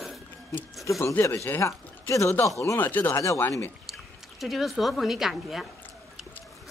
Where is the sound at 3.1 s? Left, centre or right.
Left.